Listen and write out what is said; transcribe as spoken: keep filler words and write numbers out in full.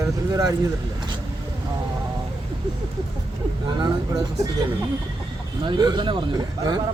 കേരളത്തിൽ ഇതുവരെ ആരും ചെയ്തിട്ടില്ല. ഞാനാണ് ഇവിടെ ഫസ്റ്റ് ചെയ്യുന്നത്. എന്നാൽ ഇപ്പോൾ തന്നെ പറഞ്ഞു. ഏ?